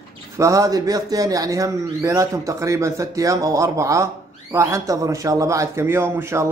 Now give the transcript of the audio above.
فهذه البيضتين يعني هم بيناتهم تقريبا 3 أيام أو 4. راح انتظر ان شاء الله بعد كم يوم وان شاء الله.